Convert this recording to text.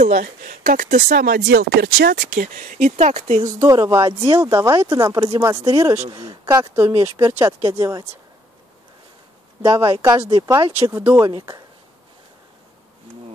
Как ты сам одел перчатки, и так ты их здорово одел. Давай ты нам продемонстрируешь, как ты умеешь перчатки одевать. Давай, каждый пальчик в домик.